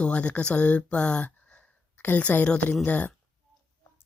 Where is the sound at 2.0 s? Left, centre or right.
Left.